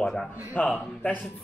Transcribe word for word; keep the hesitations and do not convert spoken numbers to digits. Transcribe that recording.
的哈，但是。